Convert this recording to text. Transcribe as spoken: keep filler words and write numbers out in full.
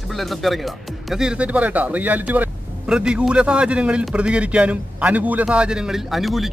പിള്ളേർ തപ്പി ഇറങ്ങിയതാ. ഞാൻ സീരിയസ് ആയിട്ട് പറയട്ടാ, റിയാലിറ്റി പറയാം. പ്രതികൂല സാഹചര്യങ്ങളിൽ പ്രതികരിക്കാനും അനുകൂല സാഹചര്യങ്ങളിൽ അനുകൂലിക്കാനും.